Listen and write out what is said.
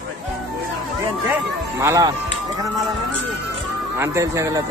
माला। आनते सेगले।